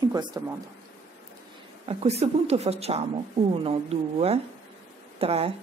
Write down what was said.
In questo modo. A questo punto facciamo 1, 2, 3,